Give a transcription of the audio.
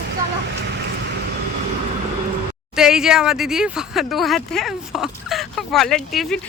তো এই যে আমার দিদি দু হাতে ফলের টিফিন।